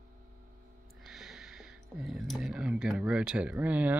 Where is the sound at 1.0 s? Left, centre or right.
Centre.